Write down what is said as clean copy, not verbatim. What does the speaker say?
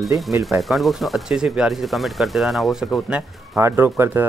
जल्दी मिल पाए। Comment box में अच्छी सी प्यारी सी कमेंट करते जाना, हो सके उतने हार्ड ड्रॉप करते।